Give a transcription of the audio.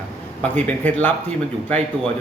บางทีเป็นเคล็ดลับที่มันอยู่ใกล้ตัว